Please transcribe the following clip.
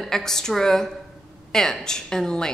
Extra inch in length.